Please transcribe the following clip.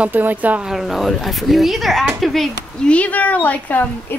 Something like that. I don't know. I forget. You either activate, you either like,